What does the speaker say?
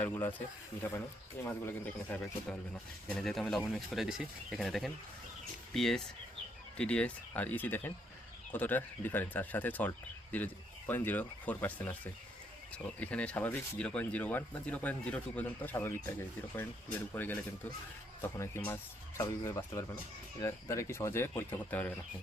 গুলো আছে মিঠা পানি, এই মাছগুলো কিন্তু এখানে সার্ভাইভ করতে পারবে না। এখানে যেহেতু আমি লবণ মিক্স করে দিছি, এখানে দেখেন পিএস, টিডিএস আর ইসি দেখেন কতটা ডিফারেন্স, আর সাথে সল্ট 0.04% আসছে। সো এখানে স্বাভাবিক 0.01 বা 0.02 পর্যন্ত স্বাভাবিক থাকে। 0.2 এর উপরে গেলে কিন্তু তখন আর কি মাছ স্বাভাবিকভাবে বাঁচতে পারবে না। এটা দ্বারা কি সহজে পরীক্ষা করতে পারবেন আপনি।